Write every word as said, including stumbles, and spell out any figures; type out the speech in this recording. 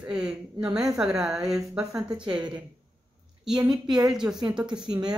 Eh, no me desagrada, es bastante chévere. Y en mi piel yo siento que sí me